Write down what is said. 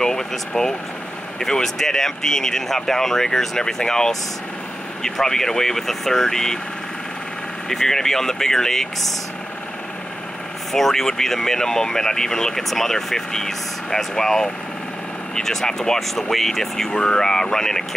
Go with this boat. If it was dead empty and you didn't have downriggers and everything else, you'd probably get away with a 30. If you're going to be on the bigger lakes, 40 would be the minimum, and I'd even look at some other 50s as well. You just have to watch the weight if you were running a